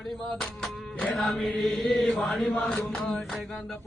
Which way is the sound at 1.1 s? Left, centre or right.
Centre.